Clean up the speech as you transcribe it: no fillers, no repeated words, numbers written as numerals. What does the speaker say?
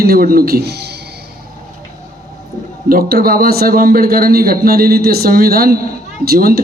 निवडणुकी. डॉक्टर बाबासाहेब आंबेडकरांनी घटना लिहिली, ते संविधान जिवंत.